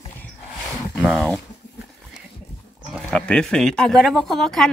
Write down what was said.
Não. Vai ficar perfeito. Agora eu vou colocar.